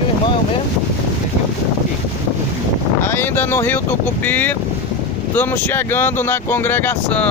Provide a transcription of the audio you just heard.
Irmão, é o mesmo? Ainda no Rio Tucupi, estamos chegando na congregação.